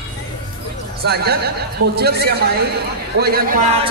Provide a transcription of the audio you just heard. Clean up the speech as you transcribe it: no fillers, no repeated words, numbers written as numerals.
Giải nhất một chiếc xe máy Quay Alpha.